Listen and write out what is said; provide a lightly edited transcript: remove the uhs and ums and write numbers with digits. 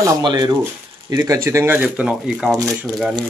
నమ్మలేరు. ఇది ఖచ్చితంగా చెప్తున్నాం. ఈ కాంబినేషన్లు కానీ.